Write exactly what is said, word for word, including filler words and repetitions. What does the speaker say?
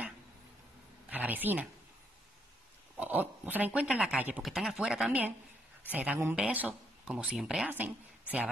A la vecina. O, o, o se la encuentra en la calle, porque están afuera también. Se dan un beso, como siempre hacen. Se abrazan.